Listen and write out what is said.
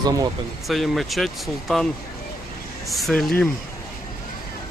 Замотані. Це є мечеть Султан Селім.